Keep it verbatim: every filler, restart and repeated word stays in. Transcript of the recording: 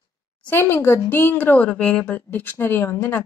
Same இங்கே டிங்கிற ஒரு variable டிக்ஷனரியை வந்து நான்.